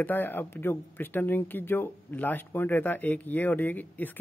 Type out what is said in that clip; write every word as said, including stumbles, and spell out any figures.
रहता है। अब जो पिस्टन रिंग की जो लास्ट पॉइंट रहता है, एक ये और एक इसके।